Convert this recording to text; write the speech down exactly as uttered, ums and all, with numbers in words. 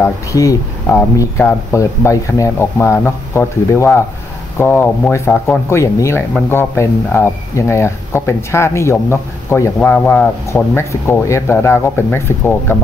จากที่มีการเปิดใบคะแนนออกมาเนาะก็ถือได้ว่าก็มวยสากลก็อย่างนี้แหละมันก็เป็นยังไงอ่ะก็เป็นชาตินิยมเนาะก็อย่างว่าว่าคนเม็กซิโกเอสตราดาก็เป็นเม็กซิโกกรรม